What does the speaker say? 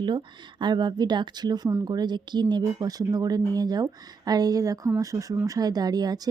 আর বাপি ডাকছিল ফোন করে যে কি নেবে পছন্দ করে নিয়ে যাও। আর এই যে দেখো আমার শ্বশুরমশাই দাঁড়িয়ে আছে।